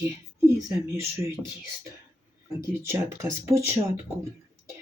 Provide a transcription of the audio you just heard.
І замішую тісто. Дівчатка, спочатку.